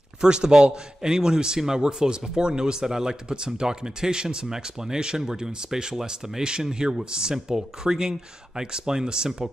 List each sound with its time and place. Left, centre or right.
0.2 s speech: right